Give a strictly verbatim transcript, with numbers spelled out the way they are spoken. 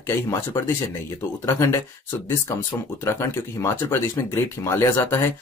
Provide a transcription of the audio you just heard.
क्या ये हिमाचल प्रदेश है? नहीं, ये तो उत्तराखंड है। So this comes from Uttarakhand, क्योंकि हिमाचल प्रदेश में ग्रेट हिमालय आता है।